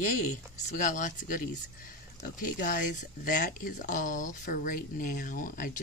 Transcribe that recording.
Yay! So we got lots of goodies. Okay, guys, that is all for right now.